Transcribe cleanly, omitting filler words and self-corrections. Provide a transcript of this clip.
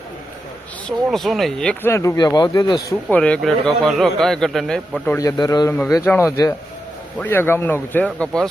1661 રૂપિયા ભાવ થયો છે. સુપર એ ગ્રેડ કપાસ હો, કાંઈ ઘટે નહીં. પટોળિયા દરમાં વેચાણો છે. વડિયા ગામનો છે કપાસ.